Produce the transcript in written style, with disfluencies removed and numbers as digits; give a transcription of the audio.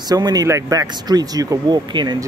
So many like back streets you could walk in and